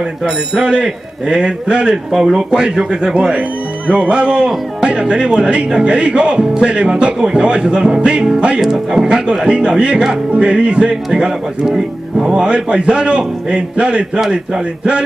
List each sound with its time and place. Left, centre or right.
0.6 s speech: right
2.1 s music: centre
2.5 s speech: centre
8.5 s music: centre
9.5 s speech: right
11.1 s speech: centre